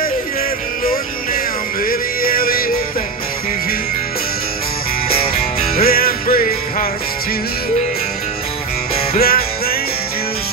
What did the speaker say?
Yeah, Lord, now maybe every fast as you. But I break hearts too. But I think just.